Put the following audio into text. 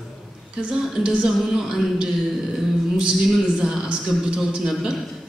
ከዛ እንደዛ ሆኖ አንድ ሙስሊምም እዛ አስገብተውት ነበር።